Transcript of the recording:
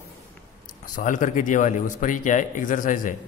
Solve करके दिए वाले, उस पर ही क्या है, एक्सरसाइज है।